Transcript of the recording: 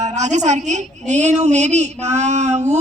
రాజా సార్కి నేను మేబీ నా.